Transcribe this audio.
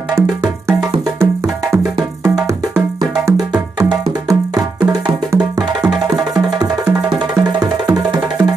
(no speech)